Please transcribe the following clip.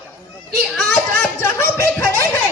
कि आज आप जहां पे खड़े हैं।